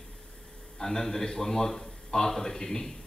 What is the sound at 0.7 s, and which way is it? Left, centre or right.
A man's voice, centre.